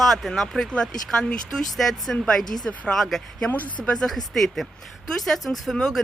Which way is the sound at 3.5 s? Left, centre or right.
Left.